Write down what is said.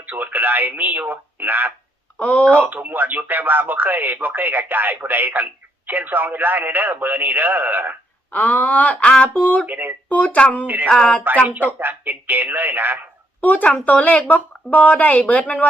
สูตรก็ได้มีอยู่นะ โอ้ เขาทุกงวดอยู่แต่ว่าบ่เคยกระจายผู้ใดคันเช่นซองเฮ็ดไลน์ในเด้อเบอร์นี้เด้อ อ๋อ ปู จะได้ ปูจำ จะได้ส่งไป จำตัว ชัดๆเจนๆเลยนะ ปูจำตัวเลขบ่ได้เบิดแมันบ่